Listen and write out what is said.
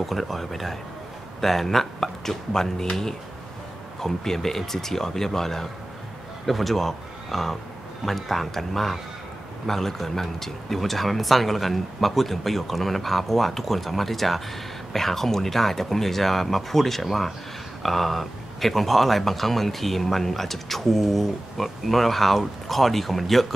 Coconut oil ไปได้ แต่ณปัจจุบันนี้ ผมเปลี่ยนเป็น MCT oil ไปเรียบร้อยแล้ว แล้วผมจะบอก มันต่างกันมาก มากเหลือเกินมากจริงๆ เดี๋ยวผมจะทำให้มันสั้นก็แล้วกันมาพูดถึงประโยชน์ของน้ำมันมะพร้าวเพราะว่าทุกคนสามารถที่จะไปหาข้อมูลนี้ได้ แต่ผมอยากจะมาพูดเฉยๆว่า เหตุผลเพราะอะไรบางครั้งบางทีมันอาจจะชูน้ำมันมะพร้าวข้อดีของมันเยอะเกิน